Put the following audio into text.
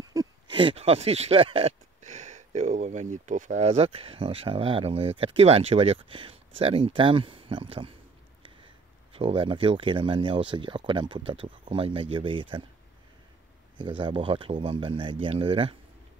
Az is lehet. Jó van, mennyit pofázok. Most már várom őket. Kíváncsi vagyok. Szerintem, nem tudom. Flowernak jó kéne menni ahhoz, hogy akkor nem futtatok, akkor majd megy jövő héten. Igazából 6 ló van benne egyenlőre.